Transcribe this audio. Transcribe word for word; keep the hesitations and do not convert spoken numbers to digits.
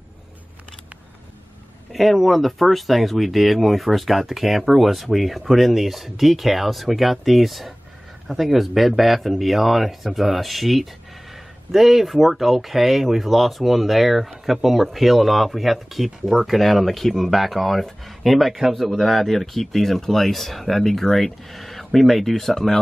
And one of the first things we did when we first got the camper was we put in these decals. We got these, I think it was Bed Bath and Beyond, something on a sheet. They've worked okay. We've lost one there. A couple of them are peeling off. We have to keep working at them to keep them back on. If anybody comes up with an idea to keep these in place, that'd be great. We may do something else.